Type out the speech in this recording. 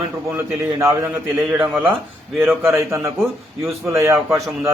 రూపంలో తెలియజేయండి. ఆ విధంగా తెలియజేయడం వల్ల వేరొక రైతన్నకు యూస్ఫుల్ అయ్యే అవకాశం ఉంది.